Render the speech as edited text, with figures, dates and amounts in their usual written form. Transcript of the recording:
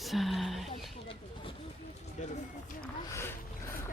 Güzel.